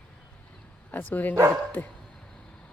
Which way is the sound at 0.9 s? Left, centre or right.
Left.